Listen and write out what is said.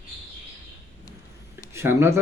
শ্যামলতা।